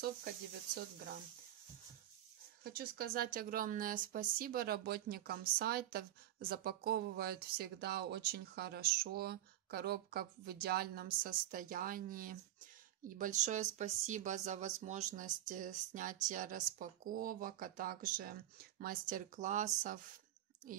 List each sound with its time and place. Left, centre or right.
2.6 s speech: right